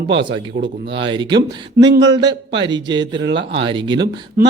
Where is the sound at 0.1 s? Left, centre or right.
Centre.